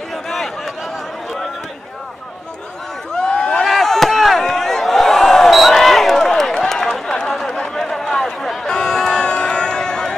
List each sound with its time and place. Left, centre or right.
0.1 s a sound: centre
3.1 s crowd: centre
3.6 s chop: centre
7.7 s music: centre